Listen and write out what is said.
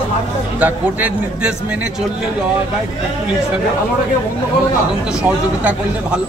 তা কোর্টের নির্দেশ মেনে চললে ল অ্যাবাইড পিপুল হিসাবে এবং তদন্ত সহযোগিতা করলে ভালো।